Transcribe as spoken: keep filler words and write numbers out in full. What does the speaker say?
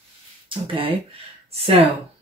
Okay, so.